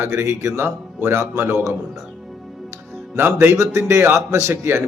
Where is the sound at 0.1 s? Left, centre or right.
Right.